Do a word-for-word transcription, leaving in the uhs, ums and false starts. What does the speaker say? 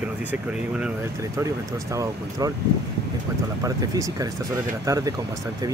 Que nos dice que no hay ninguna novedad del territorio, que todo está bajo control. En cuanto a la parte física, en estas horas de la tarde, con bastante